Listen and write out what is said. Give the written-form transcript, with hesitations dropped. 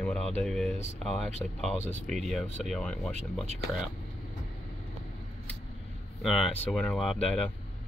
And what I'll do is I'll actually pause this video so y'all ain't watching a bunch of crap. Alright, so in our live data.